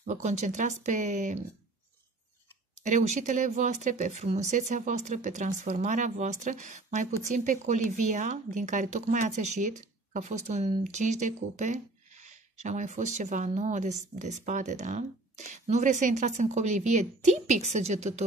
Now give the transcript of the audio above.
Vă concentrați pe reușitele voastre, pe frumusețea voastră, pe transformarea voastră, mai puțin pe colivia din care tocmai ați ieșit, că a fost un 5 de cupe și a mai fost ceva 9 de spade, da? Nu vreți să intrați în colivie, tipic săgetător.